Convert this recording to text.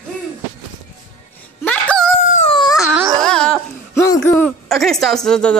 Michael! Michael! Okay, stop, stop, stop, stop.